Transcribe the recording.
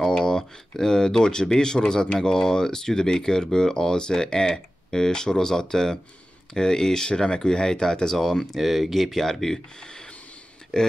A Dodge B sorozat, meg a Studebakerből az E sorozat, és remekül helytált ez a gépjármű.